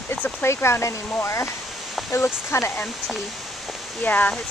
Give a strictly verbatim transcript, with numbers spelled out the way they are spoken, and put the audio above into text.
It's a playground anymore. It looks kinda empty. Yeah, it's